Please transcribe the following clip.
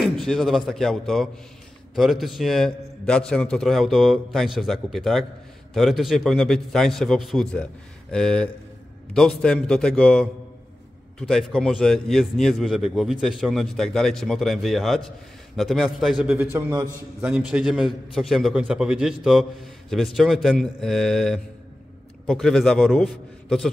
Przyjeżdża do Was takie auto, teoretycznie Dacia, no to trochę auto tańsze w zakupie, tak? Teoretycznie powinno być tańsze w obsłudze. Dostęp do tego tutaj w komorze jest niezły, żeby głowicę ściągnąć i tak dalej, czy motorem wyjechać. Natomiast tutaj, żeby wyciągnąć, zanim przejdziemy, co chciałem do końca powiedzieć, to żeby ściągnąć ten pokrywę zaworów, to co